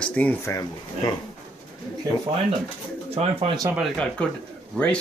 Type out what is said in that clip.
Castine family. Yeah. Huh. You can't find them. Try and find somebody that's got good race.